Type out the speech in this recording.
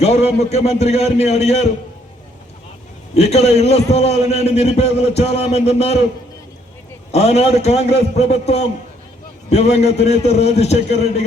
గౌరవ ముఖ్యమంత్రి గారిని అడిగారు, ఇక్కడ ఇళ్ల స్థలాలని నిరుపేదలు చాలా మంది ఉన్నారు. ఆనాడు కాంగ్రెస్ ప్రభుత్వం దివంగత నేత రాజశేఖర రెడ్డి.